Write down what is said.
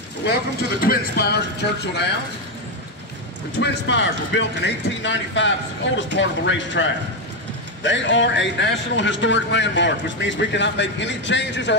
Welcome to the Twin Spires at Churchill Downs. The Twin Spires were built in 1895. It's the oldest part of the racetrack. They are a National Historic Landmark, which means we cannot make any changes or